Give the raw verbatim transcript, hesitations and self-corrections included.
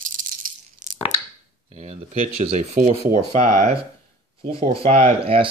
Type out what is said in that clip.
And the pitch is a four four five. four four five.